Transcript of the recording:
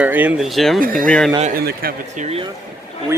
We're in the gym. We are not in the cafeteria. We